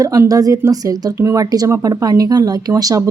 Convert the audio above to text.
जर अंदाज येत नसेल तर तुम्ही वाटीच्या मापाने पाणी घाला किंवा शाबू.